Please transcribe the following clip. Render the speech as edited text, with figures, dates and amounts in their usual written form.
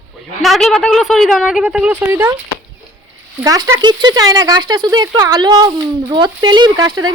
নারকেল পাতাগুলো সরিয়ে দাও, নারকেল পাতাগুলো সরিয়ে দাও। গাছটা কিচ্ছু চায় না, গাছটা শুধু একটু আলো রোদ পেলেই গাছটা দেখবে।